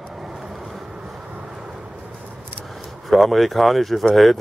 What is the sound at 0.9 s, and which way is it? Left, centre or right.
Vehicle, right.